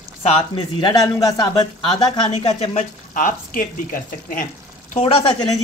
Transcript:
साथ में ज़ीरा डालूंगा साबुत, आधा खाने का चम्मच, आप स्किप भी कर सकते हैं। थोड़ा सा चलें जी।